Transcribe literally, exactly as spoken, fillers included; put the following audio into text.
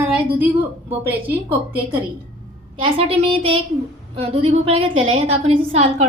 आहे दुधी भोपळ्याची कोफ्ते करी. त्यासाठी मी इथे एक दुधी भोपळा घेतलेला आहे. आता आपण याची साल काढू.